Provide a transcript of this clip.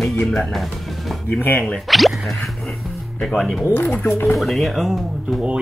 ไม่ยิ้มแล้วนะ ยิ้มแห้งเลย แต่ก่อนนี่โอ้จูโอเดี๋ยวนี้โอ้จูโอ